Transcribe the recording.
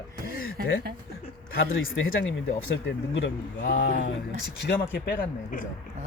네? 다들 있을 때 회장님인데 없을 땐 능구렁이. 와, 역시 기가 막히게 빼갔네, 그죠?